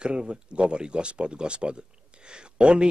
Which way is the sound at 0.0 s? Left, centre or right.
Right.